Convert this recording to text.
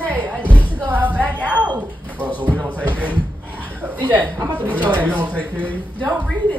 Hey, I need to go out back out. Bro, so we don't take care of you? DJ, I'm about to beat your ass. We don't take care of you? Don't read it.